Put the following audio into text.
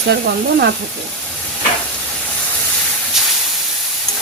গন্ধ না থাকে।